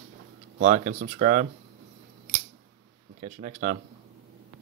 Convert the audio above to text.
Like and subscribe. And catch you next time.